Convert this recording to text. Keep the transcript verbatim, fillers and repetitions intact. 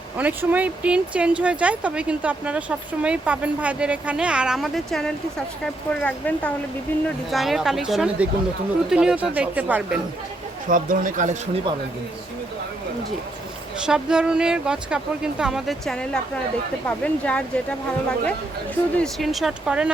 অনেক সময় print change হয়ে যায়, তবে কিন্তু আপনারা সবসময় পাবেন ভাইদের এখানে। আর আমাদের চ্যানেলটি সাবস্ক্রাইব করে রাখবেন, তাহলে বিভিন্ন ডিজাইনের কালেকশন দেখবেন নতুন নতুন collection প্রতিনিয়ত দেখতে পারবেন। সব ধরনের কালেকশনই পাবেন কিন্তু। জি, সব ধরনের গজ কাপড় কিন্তু আমাদের চ্যানেলে আপনারা দেখতে পাবেন। যার যেটা ভালো লাগে শুধু স্ক্রিনশট করেন।